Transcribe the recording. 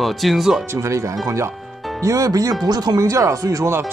金色精神力感应框架，因为不是透明件啊，所以说呢。